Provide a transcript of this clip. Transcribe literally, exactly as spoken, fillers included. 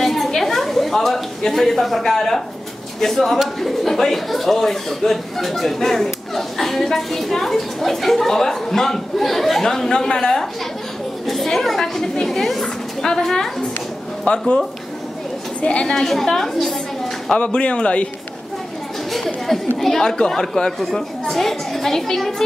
Together. अब यस्तो यता फर्काएर यसो अब खोइ हो यस्तो good good good. And the back of your thumb. अब नङ नङ नङबाट। That's it. Back of the fingers. Other hand. अर्को। That's it. And now your thumbs. अब बुढी औँला है। अर्को अर्को अर्को। That's it. And your fingertips.